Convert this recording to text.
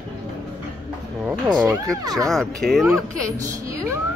Oh, good job, Kaden. Look at you.